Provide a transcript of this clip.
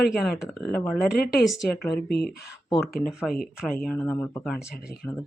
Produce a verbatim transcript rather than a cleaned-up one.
കഴിക്കാനായിട്ട് നല്ല വളരെ ടേസ്റ്റി ആയിട്ടുള്ളൊരു ബീ പോർക്കിന്റെ ഫ്രൈ ഫ്രൈ ആണ് നമ്മളിപ്പോൾ കാണിച്ചുകൊണ്ടിരിക്കുന്നത്.